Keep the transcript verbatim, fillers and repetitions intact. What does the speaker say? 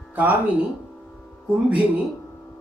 కామిని, కుంభిని.